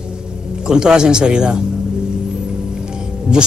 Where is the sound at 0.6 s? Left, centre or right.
Centre.